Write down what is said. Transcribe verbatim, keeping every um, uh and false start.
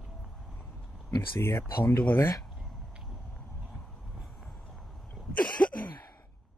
There's the uh, pond over there.